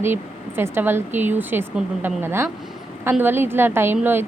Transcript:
ఫెస్టివల్కి యూస్ చేసుకుంటుంటాం కదా, అందువల్ల ఇట్లా టైంలో అయితే.